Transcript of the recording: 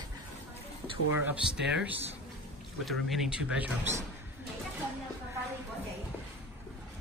Tour upstairs with the remaining two bedrooms.